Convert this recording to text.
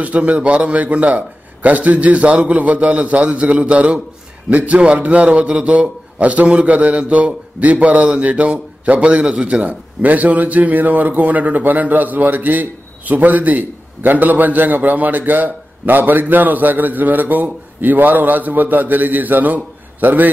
అదృష్టం మీద భారం వేయకుండా కష్టించి సానుకూల ఫలితాలను సాధించగలుగుతారు. నిత్యం అరటినార వత్తులతో అష్టమూలికా తైలంతో దీపారాధన చేయటం చెప్పదగిన సూచన. మేషం నుంచి మీనం వరకు ఉన్నటువంటి 12 రాసుల వారికి శుభతిథి గంటల పంచాంగ ప్రామాణికగా నా పరిజ్ఞానం సహకరించిన మేరకు ఈ వారం రాశి ఫలితాలు తెలియజేశాను. సర్వే.